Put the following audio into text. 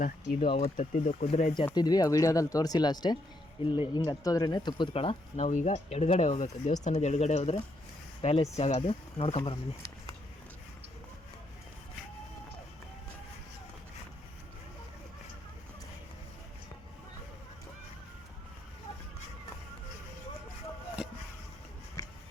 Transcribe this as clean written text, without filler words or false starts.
ಇದು ಅವತ್ತು ಹತ್ತಿದ್ದು ಕುದುರೆ ಹೆಜ್ಜೆ ಹತ್ತಿದ್ವಿ, ಆ ವಿಡಿಯೋದಲ್ಲಿ ತೋರಿಸಿಲ್ಲ ಅಷ್ಟೇ. ಇಲ್ಲಿ ಹಿಂಗೆ ಹತ್ತೋದ್ರೇ ತುಪ್ಪದ ಕೊಳ. ನಾವೀಗ ಎಡಗಡೆ ಹೋಗ್ಬೇಕು, ದೇವಸ್ಥಾನದ ಎಡಗಡೆ ಹೋದರೆ ಪ್ಯಾಲೇಸ್ ಜಾಗ ಅದು, ನೋಡ್ಕೊಂಬರೋಣ ಬನ್ನಿ.